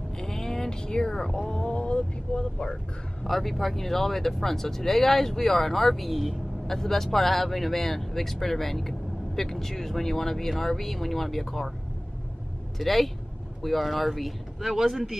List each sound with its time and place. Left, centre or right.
0.2 s a sound: centre
3.3 s speech: centre
6.7 s speech: centre
12.7 s speech: centre